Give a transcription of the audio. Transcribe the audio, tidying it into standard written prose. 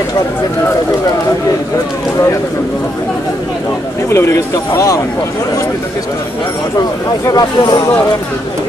Io volevo dire che scappavano. Ma se va per rigore.